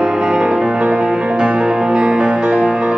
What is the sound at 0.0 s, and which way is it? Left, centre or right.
Music, right.